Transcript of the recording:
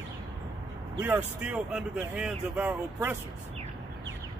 We are still under the hands of our oppressors.